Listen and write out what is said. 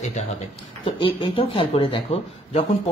এটা হবে। তো এটাও খেয়াল করে দেখো, যখন।